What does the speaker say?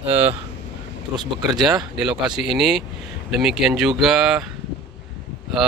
Terus bekerja di lokasi ini. Demikian juga.